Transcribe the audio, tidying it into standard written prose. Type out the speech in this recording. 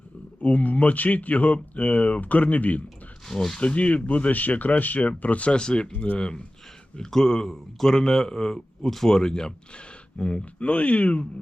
Вмочіть його в корневін. От, тоді буде ще краще процеси коренеутворення. От. Ну і